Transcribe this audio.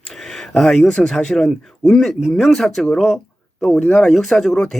이것은 사실은 문명사적으로 또 우리나라 역사적으로.